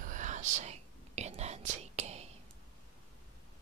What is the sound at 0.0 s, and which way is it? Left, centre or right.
Whispering, right.